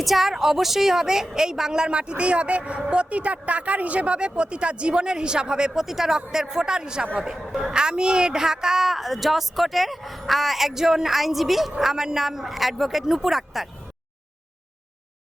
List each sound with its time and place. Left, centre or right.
0.0 s a woman's voice: centre; by 5.7 s right
5.7 s a woman's voice: centre